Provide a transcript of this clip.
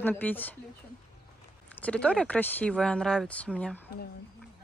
Пить. Территория красивая, нравится мне. Да.